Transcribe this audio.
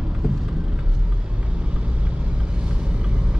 (no speech)